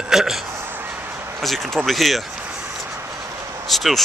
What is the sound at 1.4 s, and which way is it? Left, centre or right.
Speech, centre.